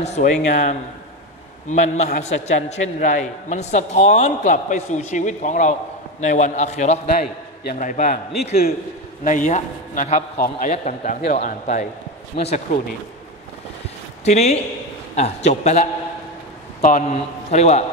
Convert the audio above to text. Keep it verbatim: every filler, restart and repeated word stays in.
สวยงาม มันมหัศจรรย์เช่นไรมันสะท้อนกลับไปสู่ชีวิตของเราในวันอาคิเราะห์ได้อย่างไรบ้างนี่คือนัยยะนะครับของอายะห์ต่างๆที่เราอ่านไปเมื่อสักครู่นี้ ทีนี้อ่ะจบไปละ ตอนเขาเรียกว่า